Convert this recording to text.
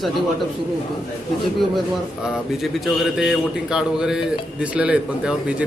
साठी वाटप सुरू होतं. बीजेपी उमेदवार. बीजेपीचे वगैरे ते वोटिंग कार्ड वगैरे दिसलेले आहेत, पण त्यावर बीजेपी.